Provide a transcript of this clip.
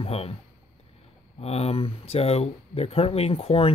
Home. So they're currently in quarantine.